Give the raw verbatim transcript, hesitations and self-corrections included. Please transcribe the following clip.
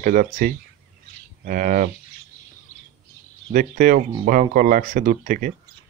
যাচ্ছি। দেখতেও ভয়ঙ্কর লাগছে দূর থেকে।